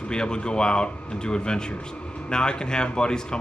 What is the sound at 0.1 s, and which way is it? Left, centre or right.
Speech, left.